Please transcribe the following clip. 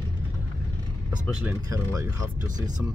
Especially in Kerala, you have to see some.